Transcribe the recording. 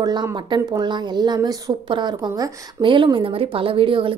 போடலாம், மட்டன் போடலாம், எல்லாமே சூப்பராக இருக்குங்க. மேலும் இந்த மாதிரி பல வீடியோகளுக்கு.